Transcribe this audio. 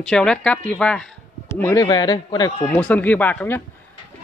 Chevrolet Captiva cũng mới lên về đây, con này phủ màu sơn ghi bạc không nhá.